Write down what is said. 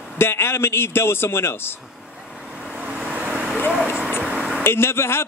That Adam and Eve dealt with someone else. It never happened.